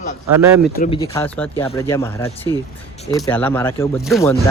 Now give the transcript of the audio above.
અને મિત્રો, બીજી ખાસ વાત કે આપણે જ્યાં મહારાજ છીએ એ પહેલાં મારા કેવું બધું માનતા.